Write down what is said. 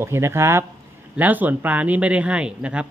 เคนะครับ แล้วส่วนปลานี่ไม่ได้ให้นะครับ